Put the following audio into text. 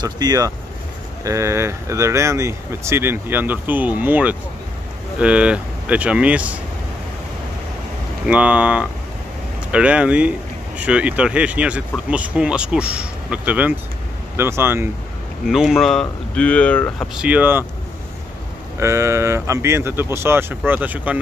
Pastërtia edhe rendi me të cilin janë ndërtu muret e xhamisë, nga rendi që i tërheq njerëzit për të mos hum askush në këtë vend, domethënë numra, dyer, hapësira, ambiente të posaçme për ata që kanë.